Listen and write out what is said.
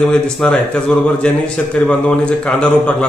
दिसणार आहे. त्याचबरोबर ज्यांनी शेतकरी बांधवांनी जे कांदा रोप टाकला.